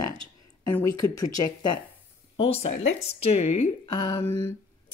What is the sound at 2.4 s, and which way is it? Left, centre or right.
Speech, left.